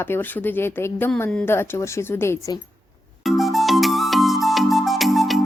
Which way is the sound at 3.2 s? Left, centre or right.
Centre.